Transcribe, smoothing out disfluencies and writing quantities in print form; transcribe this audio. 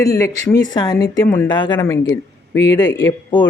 ലക്ഷ്മി സാന്നിധ്യം ഉണ്ടാകണമെങ്കിൽ വീട് എപ്പോഴും.